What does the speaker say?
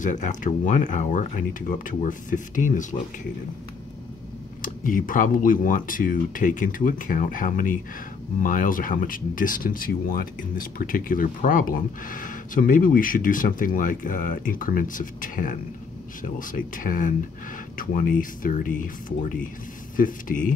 That after 1 hour, I need to go up to where 15 is located. You probably want to take into account how many miles or how much distance you want in this particular problem. So maybe we should do something like increments of 10. So we'll say 10, 20, 30, 40, 50.